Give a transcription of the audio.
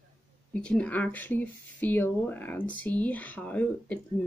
You can actually feel and see how it